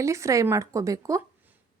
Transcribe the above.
Fry ಮಾಡ್ಕೋಬೇಕು.